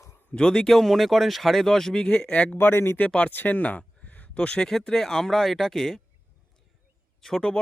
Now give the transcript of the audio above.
যদি কেউ মনে করেন 10.5 বিঘে একবারে নিতে পারছেন না, তো সেক্ষেত্রে আমরা এটাকে ছোট বড়।